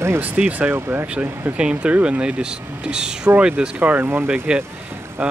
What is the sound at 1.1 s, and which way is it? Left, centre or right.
Speech, centre.